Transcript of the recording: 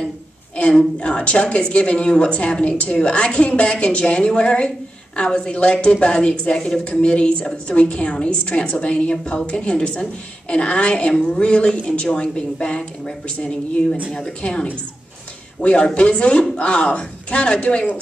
And Chuck has given you what's happening too. I came back in January. I was elected by the executive committees of the three counties, Transylvania, Polk, and Henderson, and I am really enjoying being back and representing you and the other counties. We are busy, kind of doing